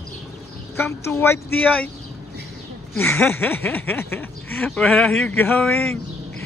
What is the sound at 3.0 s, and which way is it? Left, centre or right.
Speech, centre.